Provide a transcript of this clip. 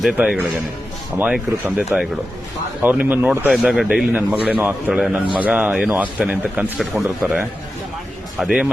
ತಾಯಿಗಳಿಗೇನೆ, ಅಮಾಯಕರು ತಂದೆ ತಾಯಿಗಳು. ಅವ್ರು ನಿಮ್ಮನ್ನು ನೋಡ್ತಾ ಇದ್ದಾಗ ಡೈಲಿ ನನ್ನ ಮಗಳೇನೋ ಆಗ್ತಾಳೆ, ನನ್ನ ಮಗ ಏನೋ ಆಗ್ತಾನೆ ಅಂತ ಕನ್ಸು ಕಟ್ಕೊಂಡಿರ್ತಾರೆ. ಅದೇ.